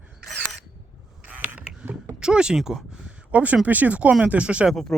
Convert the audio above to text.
Чотенько. В общем, пишіть в коменти, що ще попробувати.